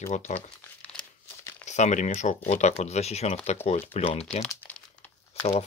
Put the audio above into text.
Вот так. Сам ремешок вот так вот защищен в такой вот пленке.